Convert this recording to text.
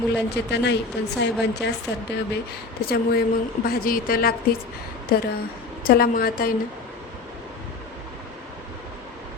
मुलांचे तर नाही, पण साहेबांचे असतात डबे, त्याच्यामुळे मग भाजी इथं लागतीच. तर चला मग आता आहे ना.